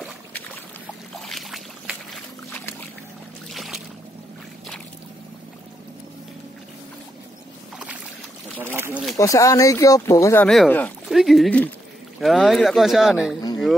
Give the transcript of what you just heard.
Kosane iki opo kosane yo? Iki. Ya, iki lak kosane.